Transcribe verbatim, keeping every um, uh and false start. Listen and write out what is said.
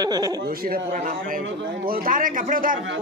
जोशी ने पूरा नाम पाया। उतारे कपड़े उतार।